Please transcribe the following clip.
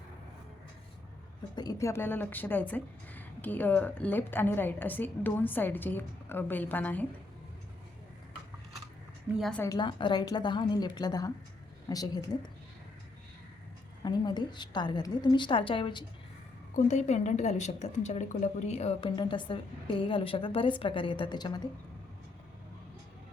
फक्त इथे आपल्याला लक्ष द्यायचं आहे की लेफ्ट आणि राईट असे दोन साईडचे हे बेलपान आहेत. मी या साईडला राईटला 10 आणि लेफ्टला 10 असे घेतलेत आणि मध्ये स्टार घातले. तुम्ही स्टारच्या ऐवजी कोणताही पेंडंट घालू शकता. तुमच्याकडे कोल्हापुरी पेंडंट असतं तेही घालू शकतात. बरेच प्रकार येतात त्याच्यामध्ये.